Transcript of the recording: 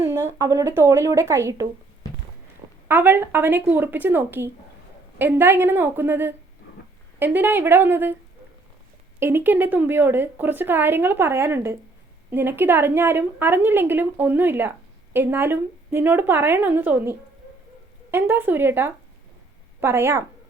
നിന്ന് അവളുടെ തോളിലൂടെ കൈയിട്ടു. അവൾ അവനെ കൂർപ്പിച്ച് നോക്കി. എന്താ ഇങ്ങനെ നോക്കുന്നത്? എന്തിനാ ഇവിടെ വന്നത്? എനിക്കെന്റെ തുമ്പിയോട് കുറച്ച് കാര്യങ്ങൾ പറയാനുണ്ട്. നിനക്കിതറിഞ്ഞാലും അറിഞ്ഞില്ലെങ്കിലും ഒന്നുമില്ല. എന്നാലും നിന്നോട് പറയണമെന്ന് തോന്നി. എന്താ സൂര്യേട്ടാ? പറയാം.